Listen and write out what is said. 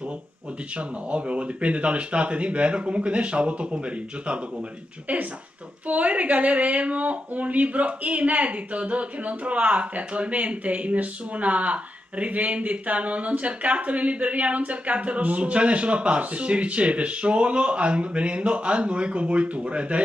O 19, o dipende dall'estate e d'inverno, comunque nel sabato pomeriggio, tardo pomeriggio. Esatto. Poi regaleremo un libro inedito che non trovate attualmente in nessuna rivendita, non cercatelo in libreria, non cercatelo su... Non c'è nessuna parte, si riceve solo venendo a Noi con Voi Tour, ed è